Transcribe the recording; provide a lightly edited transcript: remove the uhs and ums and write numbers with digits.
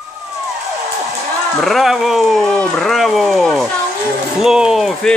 Браво, браво! Фло.